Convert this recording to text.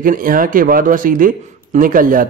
लेकिन यहाँ के बाद वह सीधे निकल जाता।